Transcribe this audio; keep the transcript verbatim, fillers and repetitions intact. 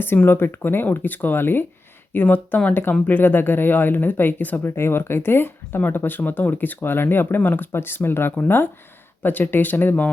సిమ్లో పెట్టుకొని ఉడికించుకోవాలి. ఇది మొత్తం అంటే కంప్లీట్గా దగ్గర అయ్యి ఆయిల్ అనేది పైకి సపరేట్ అయ్యే వరకు అయితే టమాటా పచ్చడి మొత్తం ఉడికించుకోవాలండి. అప్పుడే మనకు పచ్చి స్మెల్ రాకుండా పచ్చడి టేస్ట్ అనేది బాగుంటుంది.